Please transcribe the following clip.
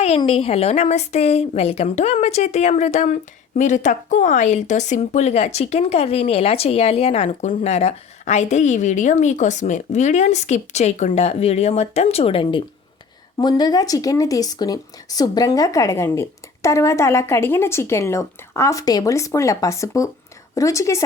Hi అండి, hello, నమస్తే. Welcome to అమ్మ చేతి అమృతం. మీరు తక్కువ ఆయిల్తో సింపుల్గా చికెన్ కర్రీని ఎలా చేయాలి అని అనుకుంటున్నారా? అయితే ఈ వీడియో మీకోసమే. వీడియోని స్కిప్ చేయకుండా వీడియో మొత్తం చూడండి. ముందుగా చికెన్ని తీసుకుని శుభ్రంగా కడగండి. తర్వాత అలా కడిగిన చికెన్లో హాఫ్ టేబుల్ స్పూన్ల పసుపు, రుచికి